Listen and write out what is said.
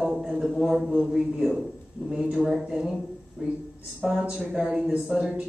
And the board will review. You may direct any response regarding this letter to